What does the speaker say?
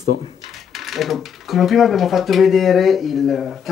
Ecco, come prima abbiamo fatto vedere il